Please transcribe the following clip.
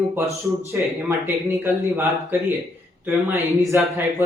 Pursuit છે એમાં ટેકનિકલની વાત કરીએ તો એમાં ઇમિઝાથાઇપર.